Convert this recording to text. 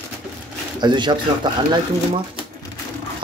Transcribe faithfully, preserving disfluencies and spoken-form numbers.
Also ich habe es nach der Anleitung gemacht.